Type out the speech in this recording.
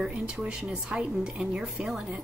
Your intuition is heightened and you're feeling it.